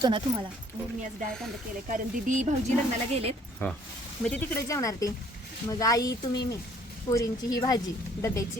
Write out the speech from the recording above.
ना तुम्हाला, म्हणून मी आज डाळ कांदा केलाय, कारण दीदी भाऊजी लग्नाला गेलेत. मग ते तिकडे जेवणार ते. मग आई, तुम्ही, मी, पोरींची ही भाजी डब्याची.